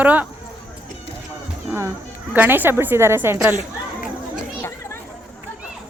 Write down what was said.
ಅವರು ಗಣೇಶ ಬಿಡಿಸಿದ್ದಾರೆ ಸೆಂಟ್ರಲ್ಲಿ.